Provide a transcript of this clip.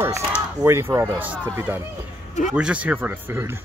We're waiting for all this to be done. We're just here for the food.